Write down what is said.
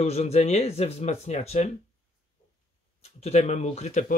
Urządzenie ze wzmacniaczem. Tutaj mamy ukryte